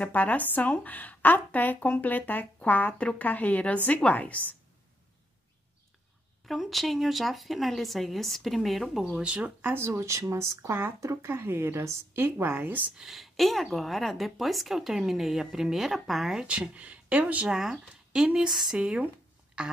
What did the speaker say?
Separação até completar 4 carreiras iguais. Prontinho, já finalizei esse primeiro bojo, as últimas 4 carreiras iguais. E agora, depois que eu terminei a primeira parte, eu já inicio a